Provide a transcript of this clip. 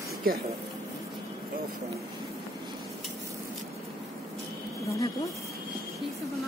क्या है? रहने तो ठीक से बना।